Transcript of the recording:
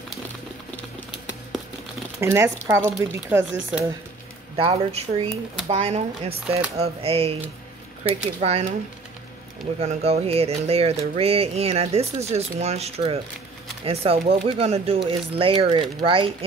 And that's probably because it's a Dollar Tree vinyl instead of a Cricut vinyl. We're going to go ahead and layer the red in. Now this is just one strip. And so what we're going to do is layer it right.